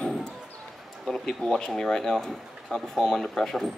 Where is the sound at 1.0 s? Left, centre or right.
Centre.